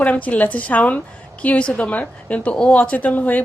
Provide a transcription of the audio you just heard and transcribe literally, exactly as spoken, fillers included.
আমি চিল্লাচ্ছি, শাওন কি হয়েছে তোমার? কিন্তু ও অচেতন হয়ে।